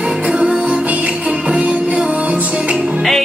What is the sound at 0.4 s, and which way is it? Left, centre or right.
Music, right.